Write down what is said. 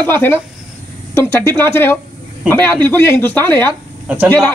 बात है ना, तुम चड्डी पे नाच रहे हो। हमें यार बिल्कुल ये हिंदुस्तान है यार। अच्छा। ये।